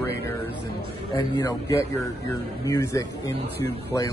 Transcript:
And you know, get your music into playlists.